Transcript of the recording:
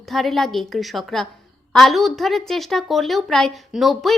উদ্ধারে লাগে কৃষকরা। আলু উদ্ধারের চেষ্টা করলেও প্রায় 90